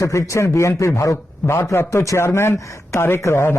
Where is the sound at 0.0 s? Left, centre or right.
Left.